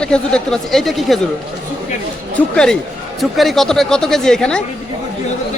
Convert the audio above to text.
খেজুর দেখতে পাচ্ছি, এইটা কি খেজুর? চুক্কারি। চুক্কারি কত কেজি এখানে?